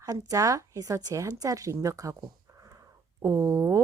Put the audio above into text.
한자 해서 제 한자를 입력하고 오.